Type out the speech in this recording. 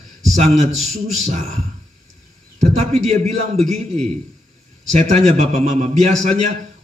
Sangat susah. Tetapi dia bilang begini, saya tanya Bapak Mama, biasanya